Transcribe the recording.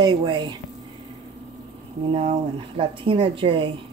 Way, you know, and Latina J.